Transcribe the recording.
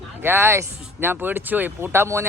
Guys, ഞാൻ പേടിച്ചു പോയി. പൂട്ടാൻ പോകുന്ന.